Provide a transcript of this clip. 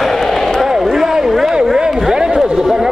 Huyai, huyai, huyai, mugare pedyo pana.